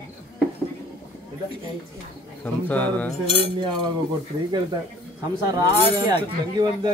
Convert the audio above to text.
ಸಂಸಾರ ಸೇವೆ ಇನ್ನು ಯಾವಾಗ ಕೊಟ್ರಿ ಕೇಳ್ತಾರೆ. ಸಂಸಾರ ರಾಶಿ ಆಗಿ. ತಂಗಿ ಒಂದೇ.